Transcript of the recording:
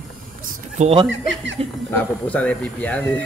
La pupusa de pipián.